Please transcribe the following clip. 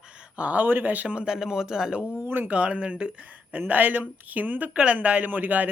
ആ ഒരു വിഷമം തന്റെ മുഖത്ത് നല്ലോണം കാണുന്നുണ്ട്. എന്തായാലും ഹിന്ദുക്കൾ എന്തായാലും ഒരു കാര്യം.